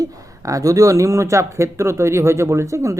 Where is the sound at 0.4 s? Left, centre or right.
Right.